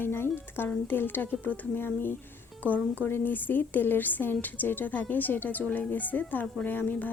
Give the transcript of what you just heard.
নাই, কারণ তেলটাকে প্রথমে আমি গরম করে নিছি, তেলের সেন্ট যেটা থাকে সেটা চলে গেছে। তারপরে আমি।